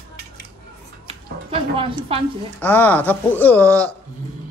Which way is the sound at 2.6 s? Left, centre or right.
Centre.